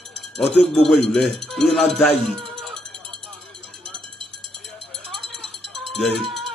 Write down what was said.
Ọ te gbe owẹ ye ulẹ, iran na da yi. Ghe,